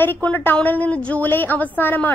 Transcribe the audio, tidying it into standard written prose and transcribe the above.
വെള്ളരിക്കുണ്ട് ടൗണിൽ നിന്ന് ജൂലൈ അവസാനമാണ്.